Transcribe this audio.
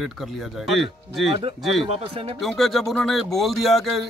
कर लिया जाएगा। जी जी जी, क्योंकि जब उन्होंने बोल दिया कि।